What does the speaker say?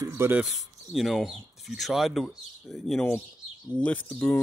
But if you tried to, lift the boom.